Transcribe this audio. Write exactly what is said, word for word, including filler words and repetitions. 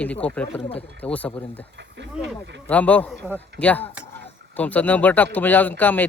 गेली कोपऱ्यापर्यंत, त्या ऊसापर्यंत. रामभाऊ, घ्या, तुमचा नंबर टाकतो, म्हणजे अजून काम आहे.